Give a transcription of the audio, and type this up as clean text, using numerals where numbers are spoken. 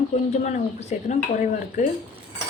கொஞ்சமாக நான் உப்பு சேர்க்குறேன், குறைவாக இருக்குது.